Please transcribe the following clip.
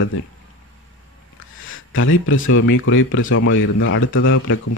தலைப்பிரசவமே குறைப்பிரசவமாக இருந்தால் அடுத்ததாக பிறக்கும்.